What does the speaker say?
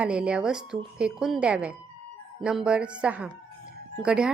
झालेल्या वस्तू फेकून द्याव्या. नंबर 6. घड्याळ.